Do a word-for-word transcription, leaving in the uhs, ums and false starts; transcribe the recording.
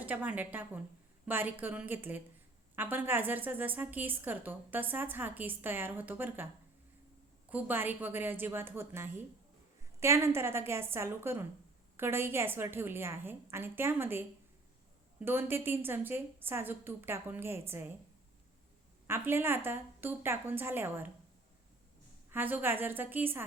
भांड्यात टाकून बारीक करून घेतलेत. आपण गाजरचा जसा किस करतो तसाच हा किस तयार होतो बरं का, खूप बारीक वगैरे अजिबात होत नाही. त्यानंतर आता गॅस चालू करून कढई गॅसवर ठेवली आहे आणि त्यामध्ये दोन ते तीन चमचे साजूक तूप टाकून घ्यायचं आहे. आपल्याला आता तूप टाकून झाल्यावर हा जो गाजरचा किस आहे.